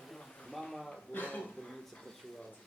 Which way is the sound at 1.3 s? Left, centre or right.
Left.